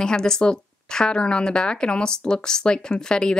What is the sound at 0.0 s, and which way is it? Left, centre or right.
A woman's voice, centre.